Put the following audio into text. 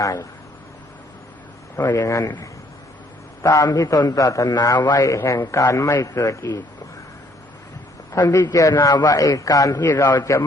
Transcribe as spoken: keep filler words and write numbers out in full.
ว่าอย่างนั้น ตามที่ตนปรารถนาไว้แห่งการไม่เกิดอีก ท่านพิจารณาว่าไอ้การที่เราจะ